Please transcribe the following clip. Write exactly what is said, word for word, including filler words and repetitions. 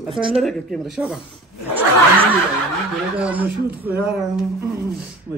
اسان لري کیمره شابه. دا مشهود خو یار.